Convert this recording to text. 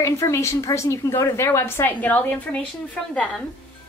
Information person. You can go to their website and get all the information from them.